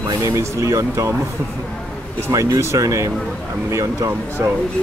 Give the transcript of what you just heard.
My name is Leontom. It's my new surname. I'm Leontom. So.